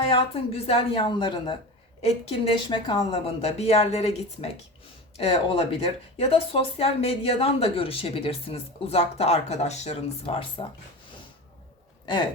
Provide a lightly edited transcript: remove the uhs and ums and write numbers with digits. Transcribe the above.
Hayatın güzel yanlarını, etkinleşmek anlamında bir yerlere gitmek olabilir. Ya da sosyal medyadan da görüşebilirsiniz uzakta arkadaşlarınız varsa. Evet.